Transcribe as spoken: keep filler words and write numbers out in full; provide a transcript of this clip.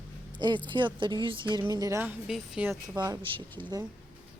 Evet, fiyatları yüz yirmi lira bir fiyatı var bu şekilde.